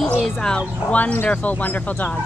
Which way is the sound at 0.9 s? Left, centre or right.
Left.